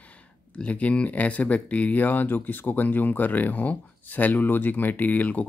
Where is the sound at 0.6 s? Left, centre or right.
Left.